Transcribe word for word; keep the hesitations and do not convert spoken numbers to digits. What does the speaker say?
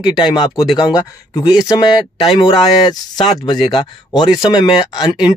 की टाइम आपको दिखाऊंगा, क्योंकि इस समय टाइम हो रहा है सात बजे का और इस समय मैं।